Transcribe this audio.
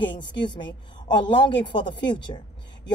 Or longing for the future.